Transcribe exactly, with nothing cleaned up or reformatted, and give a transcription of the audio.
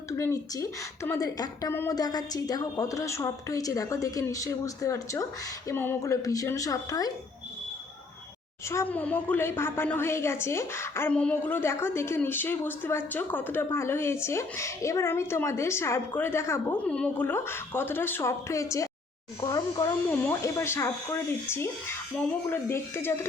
তুলে নিচ্ছি। তোমাদের একটা মোমো দেখাচ্ছি, দেখো কতটা সফট হয়েছে। দেখো, দেখে নিশ্চয়ই বুঝতে পারছো এই মোমোগুলো ভীষণ সফট হয়। সব মোমোগুলোই ভাপানো হয়ে গেছে। আর মোমোগুলো দেখো, দেখে নিশ্চয়ই বুঝতে পারছো কতটা ভালো হয়েছে। এবার আমি তোমাদের সার্ভ করে দেখাবো মোমোগুলো কতটা সফট হয়েছে। গরম গরম মোমো এবার সার্ভ করে দিচ্ছি। মোমোগুলো দেখতে যতটা